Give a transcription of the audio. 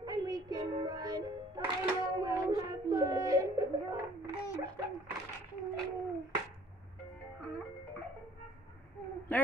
And we can run. I know we'll have fun.